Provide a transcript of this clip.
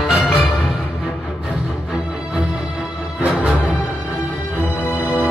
(no speech)